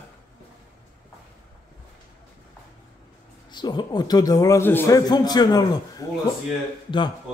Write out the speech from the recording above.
Od to da ulaze, sve je funkcionalno. Ulaz je Da.